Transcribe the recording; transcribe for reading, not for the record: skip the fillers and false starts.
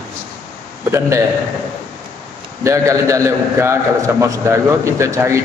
Berdende. Dia kalu dale uka, kalu samo saudaro, kito cari.